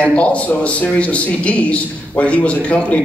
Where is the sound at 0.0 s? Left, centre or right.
Left.